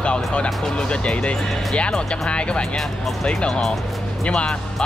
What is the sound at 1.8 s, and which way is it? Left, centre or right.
Speech, left.